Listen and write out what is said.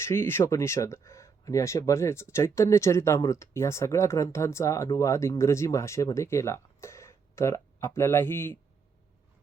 श्री ईशोपनिषद आणि असे बरेच चैतन्य चरितामृत या सगळ्या ग्रंथांचा अनुवाद इंग्रजी भाषेमध्ये केला. तर आपल्यालाही.